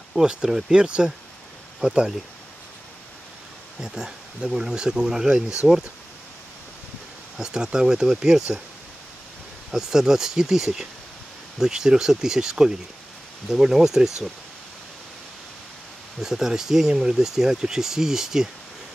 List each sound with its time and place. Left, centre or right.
0.1 s speech: centre
0.7 s speech: centre
3.8 s speech: centre
7.3 s speech: centre
9.7 s speech: centre
16.2 s speech: centre